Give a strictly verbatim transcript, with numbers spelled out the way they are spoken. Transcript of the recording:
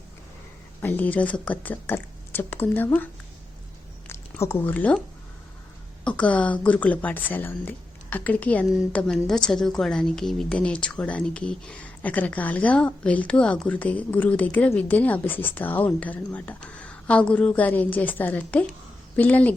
మళ్ళీ ఈరోజు ఒక కొత్త కథ చెప్పుకుందామా? ఒక ఊరిలో ఒక గురుకుల పాఠశాల ఉంది. అక్కడికి ఎంతమందో చదువుకోవడానికి, విద్య నేర్చుకోవడానికి రకరకాలుగా వెళ్తూ ఆ గురు దగ్గర గురువు దగ్గర విద్యని అభ్యసిస్తూ ఉంటారనమాట. ఆ గురువు గారు ఏం చేస్తారంటే పిల్లల్ని.